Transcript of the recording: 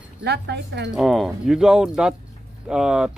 Lot title. Without lot.